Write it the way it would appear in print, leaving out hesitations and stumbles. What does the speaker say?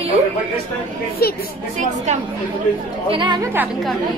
You? Six. Six, come. Can I have your cabin card, please?